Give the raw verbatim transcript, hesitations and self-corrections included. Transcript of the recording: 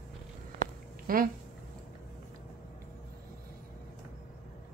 응?